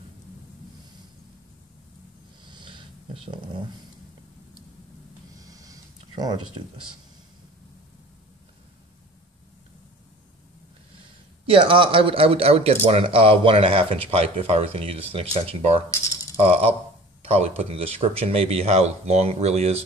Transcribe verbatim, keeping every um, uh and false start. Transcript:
So, uh, I'll just do this. Yeah, uh, I would, I would, I would get one and uh, one and a half inch pipe if I was gonna use this as an extension bar. Uh, I'll probably put in the description maybe how long it really is.